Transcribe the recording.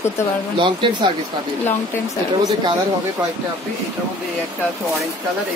করতে পারবেন। Long time service পাবে। Long time service. এটার মধ্যে কালার হবে কয়েকটা আপনি। এটার মধ্যে একটা আছে অরেঞ্জ কালার।